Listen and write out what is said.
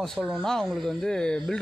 சொல்லணும்னா உங்களுக்கு வந்து பில்ட்.